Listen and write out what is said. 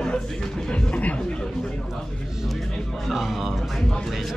Today's